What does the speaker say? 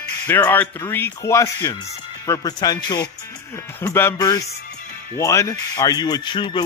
There are three questions for potential members. One, are you a true